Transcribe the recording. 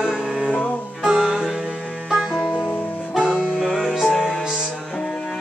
Oh my, the numbers they ascend.